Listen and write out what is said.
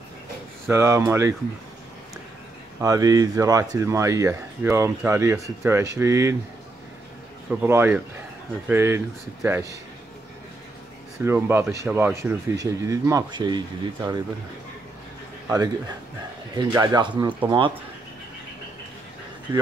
السلام عليكم. هذه زراعة المائية، يوم تاريخ 26 فبراير 2016. يسألون بعض الشباب شنو في شيء جديد؟ ماكو شيء جديد تقريبا. هذا الحين قاعد اخذ من الطماط.